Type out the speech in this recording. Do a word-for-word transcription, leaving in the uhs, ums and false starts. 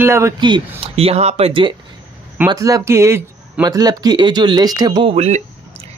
मतलब कि यहाँ पर जे मतलब कि ये मतलब कि ये जो लिस्ट है वो।